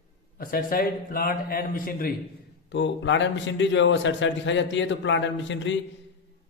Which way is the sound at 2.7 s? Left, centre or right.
Left.